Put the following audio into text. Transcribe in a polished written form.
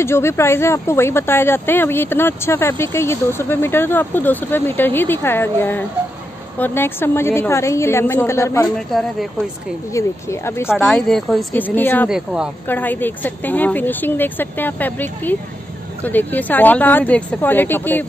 जो भी प्राइस है आपको वही बताए जाते हैं। अब ये इतना अच्छा फैब्रिक है, ये 200 रुपये मीटर है, तो आपको 200 रुपये मीटर ही दिखाया गया है। और नेक्स्ट अम्मा जी दिखा रही हैं ये लेमन कलर में। पर मीटर है, देखो इसकी। ये देखिए, अब इसकी कढ़ाई देखो, इसकी फिनिशिंग देखो आप, कढ़ाई देख सकते हैं, फिनिशिंग देख सकते हैं आप फैब्रिक की। तो देखिए सारी बात क्वालिटी की।